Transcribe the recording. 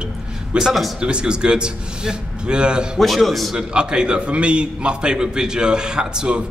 Whiskey, the whiskey was good. Yeah. Yeah. What's yours? Was good. Okay, look, for me, my favourite video had to have